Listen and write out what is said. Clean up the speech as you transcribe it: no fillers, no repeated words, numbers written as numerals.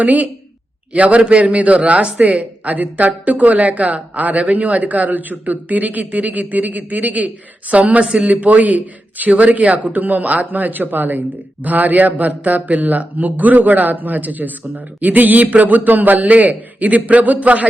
ఎవరి పేరు మీదో రాస్తే అది తట్టుకోలేక ఆ రెవెన్యూ అధికారుల చుట్టూ తిరిగి తిరిగి తిరిగి తిరిగి సొమ్మసిల్లిపోయి చివరికి ఆ కుటుంబం ఆత్మహత్య పాలైంది. భార్య, భర్త, పిల్ల ముగ్గురు కూడా ఆత్మహత్య చేసుకున్నారు. ఇది ఈ ప్రభుత్వం వల్లే. ఇది ప్రభుత్వ.